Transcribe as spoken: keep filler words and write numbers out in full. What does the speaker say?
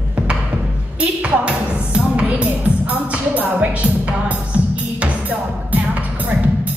It passes some minutes until erection dies. It is dark and cracked.